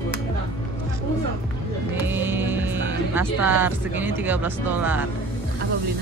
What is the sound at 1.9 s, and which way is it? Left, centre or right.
Music, centre.